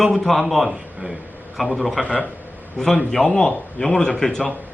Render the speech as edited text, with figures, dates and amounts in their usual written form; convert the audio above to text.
이거부터 한번 가보도록 할까요? 우선 영어로 적혀있죠.